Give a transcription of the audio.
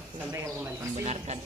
Sampaikan kembali. Membenarkan.